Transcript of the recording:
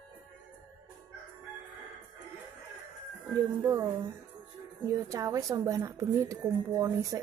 Yo mbo. Yo cawis Mbah, nak bengi dikumponi sik.